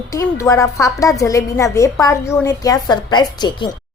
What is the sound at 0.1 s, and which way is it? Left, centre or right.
A woman's voice, centre.